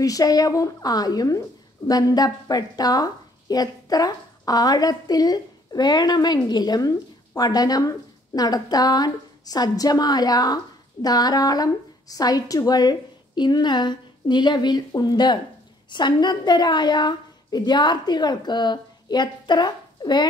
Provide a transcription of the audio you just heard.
വിഷയവും ആയും ബന്ധപ്പെട്ട എത്ര ആഴത്തിൽ വേണമെങ്കിലും പഠനം നടത്താൻ സജ്ജമായ ധാരാളം സൈറ്റുകൾ ഇന്ന് നിലവിൽ ഉണ്ട്. സന്നദ്ധരായ വിദ്യാർത്ഥികൾക്ക് എത്ര.